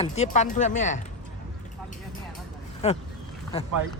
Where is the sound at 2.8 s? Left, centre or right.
Centre.